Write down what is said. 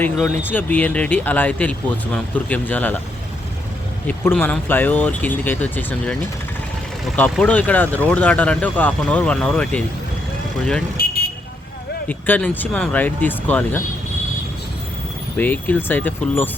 Ring road నుంచి B N Reddy అలా అయితే వెళ్ళిపోవచ్చు మనం తుర్కయాంజాల్ అలా. ఇప్పుడు మనం ఫ్లైఓవర్ కిందికి అయితే వచ్చేసాం చూడండి. ఒకప్పుడు ఇక్కడ రోడ్ దాటాలంటే ఒక half an hour 1 hour పెట్టేది. ఇప్పుడు చూడండి, ఇక్కడ నుంచి మనం రైట్ తీసుకోవాలి. ఇక వెహికల్స్ అయితే ఫుల్.